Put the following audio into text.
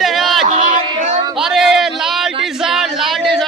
है आज। अरे लाल टी शर्ट, लाल टी।